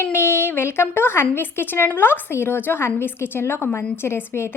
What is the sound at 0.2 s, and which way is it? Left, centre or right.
A woman's voice, left.